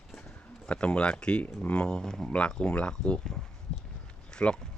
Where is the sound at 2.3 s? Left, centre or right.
Left.